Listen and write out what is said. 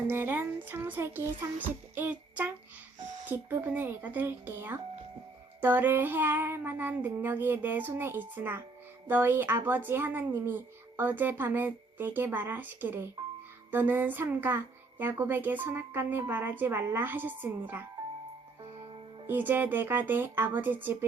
오늘은 창세기 31장 뒷부분을 읽어드릴게요. 너를 해할 만한 능력이 내 손에 있으나 너희 아버지 하나님이 어젯밤에 내게 말하시기를 너는 삼가 야곱에게 선악간을 말하지 말라 하셨으니라. 이제 내가 내 아버지 집을